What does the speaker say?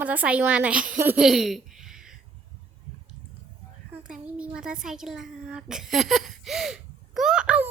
อเตอร์ไซค์มาหน่อย แต่ไม่มีมอเตอร์ไซค์กันหรอก ก็เอา